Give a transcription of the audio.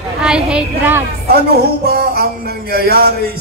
I hate drugs. Ano ho ba ang nangyayari?